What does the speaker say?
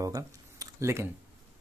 होगा। लेकिन।